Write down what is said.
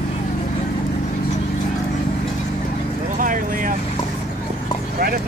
A little higher, Liam. Try to